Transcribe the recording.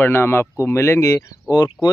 परिणाम आपको मिलेंगे। और कोई।